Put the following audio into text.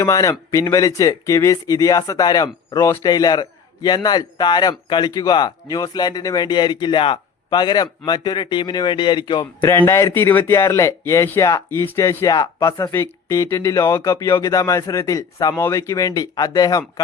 തീരുമാനം പിൻവലിച്ച് കിവീസ് ഇതിഹാസ താരം റോസ് ടൈലർ. എന്നാൽ താരം കളിക്കുക ന്യൂസിലാൻഡിന് വേണ്ടിയായിരിക്കില്ല, പകരം മറ്റൊരു ടീമിനു വേണ്ടിയായിരിക്കും. 2026-ലെ Asia, East Asia, Pacific T20 ലോകകപ്പ് യോഗ്യതാ മത്സരത്തിൽ സമോവയ്ക്ക് വേണ്ടി അദ്ദേഹം.